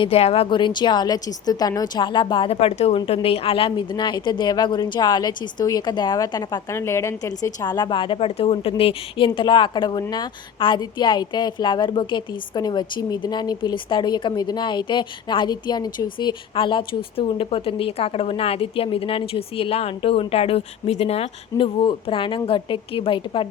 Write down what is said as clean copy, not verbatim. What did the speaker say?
దేవా గురించి ఆలోచిస్తూ తను చాలా బాధపడుతూ ఉంటుంది. అలా మిథున అయితే దేవా గురించి ఆలోచిస్తూ ఇక దేవా తన పక్కన లేడని తెలిసి చాలా బాధపడుతూ ఉంటుంది. ఇంతలో అక్కడ ఉన్న ఆదిత్య అయితే ఫ్లవర్ బొకే తీసుకొని వచ్చి మిథునాని పిలుస్తాడు. ఇక మిథున అయితే ఆదిత్యాన్ని చూసి అలా చూస్తూ ఉండిపోతుంది. ఇక అక్కడ ఉన్న ఆదిత్య మిథునాన్ని చూసి ఇలా అంటూ ఉంటాడు, మిథున నువ్వు ప్రాణం గట్టెక్కి బయటపడ్డ.